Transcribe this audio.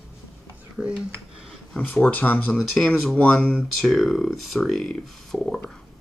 3, and 4 times on the teams. 1, 2, 3, 4.